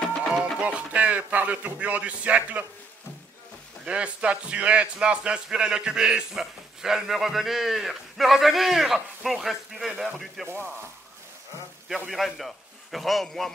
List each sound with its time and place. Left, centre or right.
0.0 s music: centre
0.3 s music: centre
0.6 s speech: centre
3.8 s a man's voice: centre
10.4 s speech: right
12.1 s a man's voice: centre